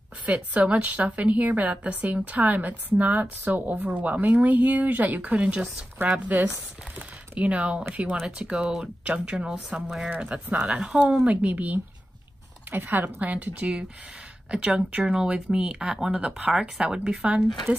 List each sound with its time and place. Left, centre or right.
0.2 s a woman's voice: right
5.3 s speech: right
6.3 s a woman's voice: right
7.0 s speech: right
8.8 s speech: right
11.2 s a woman's voice: right
12.7 s a woman's voice: right